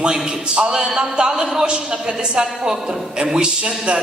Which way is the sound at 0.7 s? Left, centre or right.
Right.